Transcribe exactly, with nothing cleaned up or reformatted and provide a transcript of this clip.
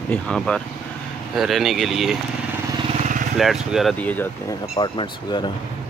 यहाँ पर रहने के लिए फ्लैट्स वगैरह दिए जाते हैं, अपार्टमेंट्स वगैरह।